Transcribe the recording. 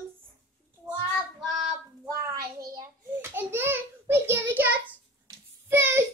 Blah, blah, blah here. And then we get to catch fish.